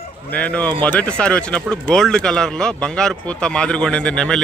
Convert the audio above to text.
నేను మొదటిసారి వచ్చినప్పుడు గోల్డ్ కలర్లో బంగారు పూత మాదిరిగా ఉండింది నెమలి.